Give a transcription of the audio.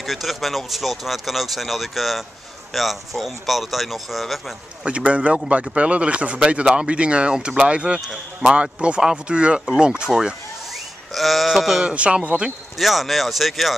Ik weer terug ben op het slot, maar het kan ook zijn dat ik voor onbepaalde tijd nog weg ben. Want je bent welkom bij Capelle, er ligt een verbeterde aanbieding om te blijven. Ja. Maar het profavontuur lonkt voor je. Is dat de samenvatting? Ja, nee, ja, zeker. Ja.